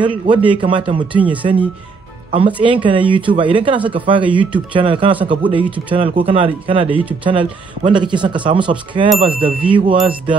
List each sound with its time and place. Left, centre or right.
0.0 s speech: centre
1.1 s speech: centre
2.3 s speech: centre